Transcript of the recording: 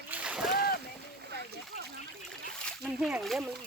มันแห้งเดี๋ยวมัน